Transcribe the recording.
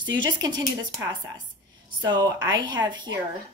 So you just continue this process. So I have here